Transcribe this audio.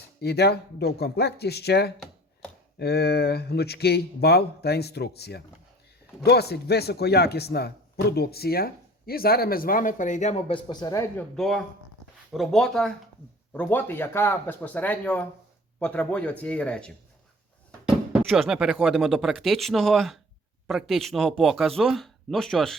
Йде до комплекті ще гнучкий вал та інструкція. Досить високоякісна продукція. І зараз ми з вами перейдемо безпосередньо до роботи, яка безпосередньо потребує цієї речі. Що ж, ми переходимо до практичного показу. Ну що ж,